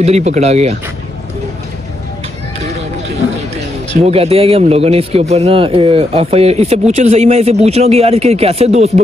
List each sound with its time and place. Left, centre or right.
0.0 s speech: right
4.0 s speech: right